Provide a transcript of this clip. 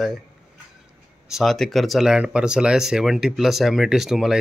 आहे. 7 एकरचा land parcel आहे. 70+ amenities तुम्हाला.